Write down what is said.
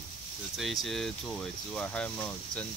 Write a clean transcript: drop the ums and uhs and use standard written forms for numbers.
的这一些作为之外，还有没有针？